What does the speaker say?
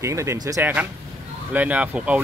Chuyển từ tìm sửa xe Khánh lên phục Ô.